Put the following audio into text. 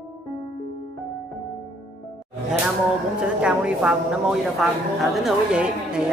Dạ, Nam mô Bổn Sư Thích Ca Mâu Ni Phật, Nam mô Di Đà Phật. Kính thưa quý vị, thì